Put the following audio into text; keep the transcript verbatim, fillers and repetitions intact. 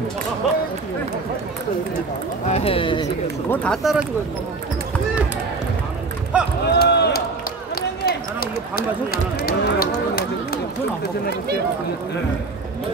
뭐 다 떨어지고 있고. 나는 이게 반반씩 나는.